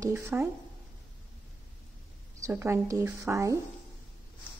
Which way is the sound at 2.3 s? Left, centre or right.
Centre.